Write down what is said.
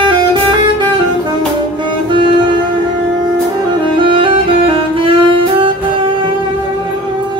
(no speech)